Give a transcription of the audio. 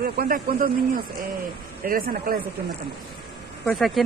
¿Cuántos niños regresan a clases aquí en Matamoros? Pues aquí.